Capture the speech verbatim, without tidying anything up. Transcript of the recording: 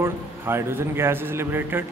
Hydrogen gas is liberated.